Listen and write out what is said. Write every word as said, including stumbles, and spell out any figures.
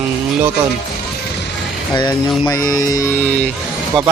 Lawton. Ayan yung may baba.